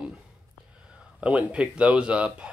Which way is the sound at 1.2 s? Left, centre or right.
Centre.